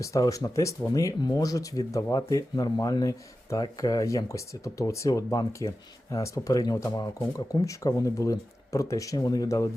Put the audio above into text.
Ставиш на тест, вони можуть віддавати нормальні так ємкості. Тобто оці от банки з попереднього там акумчика, вони були протечені, вони віддали.